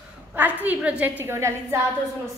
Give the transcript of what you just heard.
Altri progetti che ho realizzato sono